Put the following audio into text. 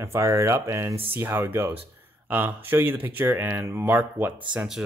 And fire it up and see how it goes. Show you the picture and mark what sensors.